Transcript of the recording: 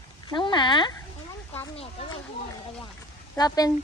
น้องหมา มันกัดแม่ก็ยังเห็นมันก็ยัง เราเป็น